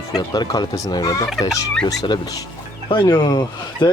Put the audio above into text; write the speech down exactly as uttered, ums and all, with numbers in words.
Fiyatları kalitesine göre de değişik gösterebilir. Aynen.